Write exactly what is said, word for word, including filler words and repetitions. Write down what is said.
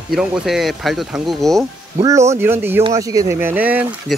이런 곳에 발도 담그고, 물론 이런 데 이용하시게 되면은 이제